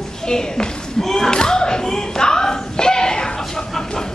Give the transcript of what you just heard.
Cares? Noise is all get out.